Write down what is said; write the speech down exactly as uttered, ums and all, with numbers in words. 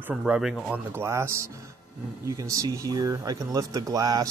From rubbing on the glass. You can see here, I can lift the glass.